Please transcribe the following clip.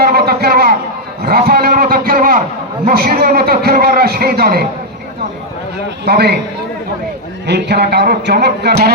মতো খেলোয়াড়, রাফায়েলের মতো খেলোয়াড়, মশিরের মতো খেলোয়াড়রা সেই দলে। তবে এই খেলাটা আরো চমৎকার।